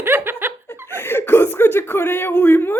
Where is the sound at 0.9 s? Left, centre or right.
Left.